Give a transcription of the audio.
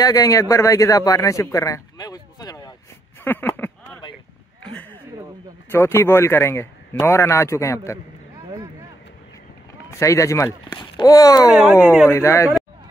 क्या कहेंगे, अकबर भाई के साथ पार्टनरशिप कर रहे हैं। चौथी बॉल करेंगे, 9 रन आ चुके हैं अब तक। सईद अजमल, ओ हिदायत।